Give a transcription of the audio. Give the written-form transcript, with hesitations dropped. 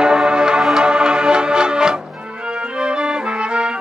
(no speech)